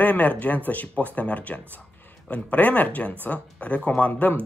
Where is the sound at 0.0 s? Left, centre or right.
Left.